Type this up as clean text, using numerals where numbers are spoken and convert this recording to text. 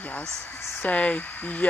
Yes. Say yes.